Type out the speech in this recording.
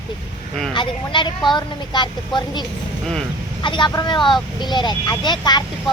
அதுக்கு முன்னாடி பௌர்ணமி கார்த்தி பொருந்திடுச்சு. அதுக்கப்புறமே டெலிவரி ஆச்சு. அதே கார்த்தி.